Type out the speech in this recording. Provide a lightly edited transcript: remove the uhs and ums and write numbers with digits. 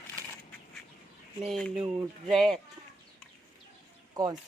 เมนูแรก ก่อน